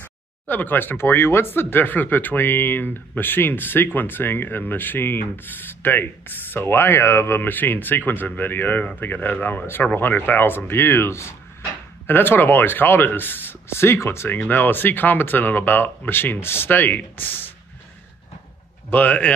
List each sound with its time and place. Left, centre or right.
0.0 s speech: left
18.9 s speech: left